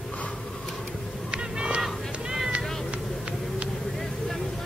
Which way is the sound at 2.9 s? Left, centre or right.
Right.